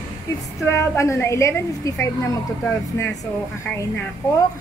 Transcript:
It's 12, ano na, 11:55 na, magto-12 na. So, kakain na ako.